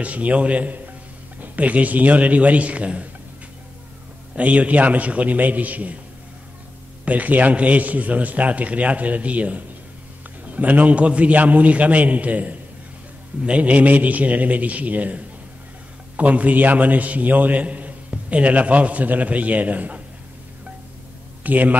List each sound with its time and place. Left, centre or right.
0.0 s a man's voice: right
4.4 s a man's voice: right
7.1 s a man's voice: right
21.4 s a man's voice: right